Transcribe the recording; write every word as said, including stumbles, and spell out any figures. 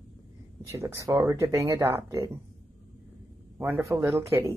And she looks forward to being adopted. Wonderful little kitty.